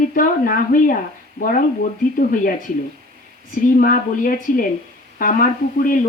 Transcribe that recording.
না হইয়া বরং বর্ধিত হইয়াছিল। শ্রীমা বলিয়াছিলেন, কামারপুকুরে।